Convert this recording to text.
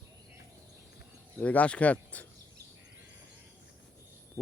এই ঘাস ক্ষেত।